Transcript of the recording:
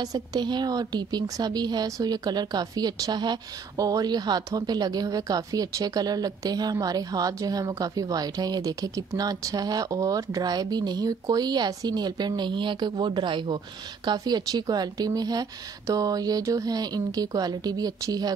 सकते हैं और टीपिंग सा भी है। सो ये कलर काफ़ी अच्छा है और ये हाथों पे लगे हुए काफ़ी अच्छे कलर लगते हैं। हमारे हाथ जो है वो काफ़ी वाइट हैं, ये देखें कितना अच्छा है और ड्राई भी नहीं, कोई ऐसी नेल पेंट नहीं है कि वो ड्राई हो, काफ़ी अच्छी क्वालिटी में है। तो ये जो है इनकी क्वालिटी भी अच्छी है।